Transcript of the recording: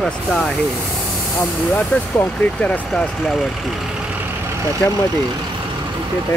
रस्ता आहे हा मुळातच कॉन्क्रीटचा रस्ता असल्यावरती त्याच्यामध्ये इथे.